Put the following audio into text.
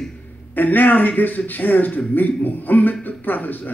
And now he gets a chance to meet Muhammad the Prophet.